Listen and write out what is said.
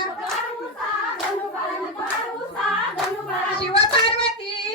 Shiv Parvati.